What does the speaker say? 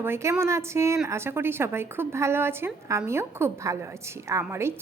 সবাই কেমন আছেন? আশা করি সবাই খুব ভালো আছেন। আমিও খুব ভালো আছি। আমার এই